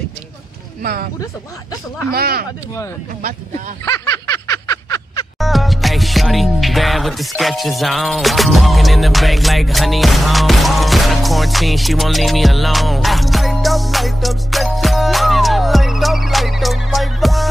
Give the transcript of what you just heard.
Mom. Oh, that's a lot. That's a lot. Mom. What? I'm about to die. Hey, shorty, bad with the Skechers on. Walking in the bank like honey, I'm home. Tryna quarantine, she won't leave me alone. Light up, light up, Skechers. Light up, light up my vibe.